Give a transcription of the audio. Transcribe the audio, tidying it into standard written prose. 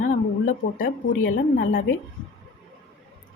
நம்ம உள்ளே போட்ட பூரியெல்லாம் நல்லாவே.